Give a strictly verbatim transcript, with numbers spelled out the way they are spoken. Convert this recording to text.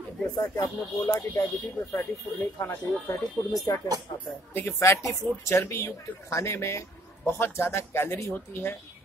जैसा कि आपने बोला कि डायबिटीज में फैटी फूड नहीं खाना चाहिए, फैटी फूड में क्या क्या आता है? देखिए, फैटी फूड, चर्बी युक्त खाने में बहुत ज़्यादा कैलोरी होती है।